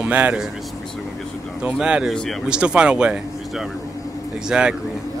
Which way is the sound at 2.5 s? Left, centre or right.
Centre.